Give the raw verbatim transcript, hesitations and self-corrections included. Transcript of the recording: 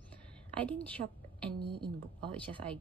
I didn't shop any in BookOut, it's just I.